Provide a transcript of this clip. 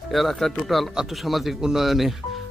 এলাকার টোটাল আর্থসামাজিক উন্নয়নে।